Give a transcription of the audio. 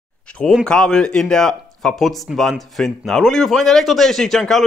Stromkabel in der verputzten Wand finden. Hallo liebe Freunde der Elektrotechnik, Giancarlo